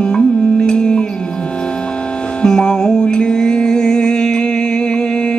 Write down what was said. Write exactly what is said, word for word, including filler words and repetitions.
മൗലേ.